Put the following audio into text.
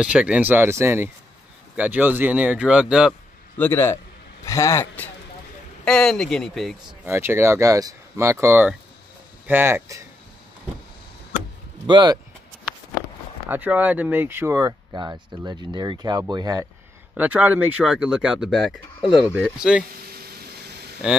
Let's check the inside of Sandy. Got Josie in there drugged up. Look at that. Packed. And the guinea pigs. All right, check it out, guys. My car packed. But I tried to make sure, guys, the legendary cowboy hat. But I tried to make sure I could look out the back a little bit. See?